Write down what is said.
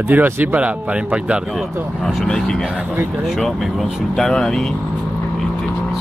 Tiro así para impactarte. No, yo no dije que ganaba. Yo me consultaron a mí, porque